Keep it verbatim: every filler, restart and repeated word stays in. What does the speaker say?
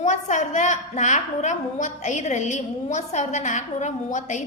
ಮೂವತ್ತು ಸಾವಿರದ ನಾಲ್ಕುನೂರ ಮೂವತ್ತೈದರಲ್ಲಿ ಮೂವತ್ತು ಸಾವಿರದ ನಾಲ್ಕುನೂರ ಮೂವತ್ತೈದು.